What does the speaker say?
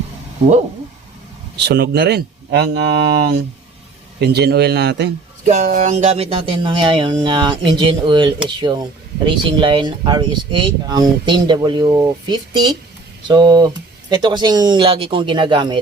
Wow! Sunog na rin ang engine oil natin. Ang gamit natin ngayon ng engine oil is yung Racing Line RS8, ang 10W50. So, ito kasing lagi kong ginagamit.